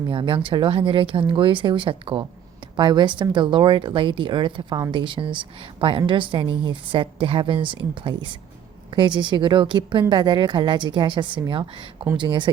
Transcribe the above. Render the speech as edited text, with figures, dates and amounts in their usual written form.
명철로 하늘을 견고히 세우셨고. By wisdom the Lord laid the earth foundations. By understanding he set the heavens in place. 그의 지식으로 깊은 바다를 갈라지게 하셨으며 공중에서.